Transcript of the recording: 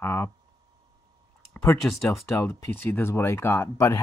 purchased Dell StealthPC, this is what I got, but it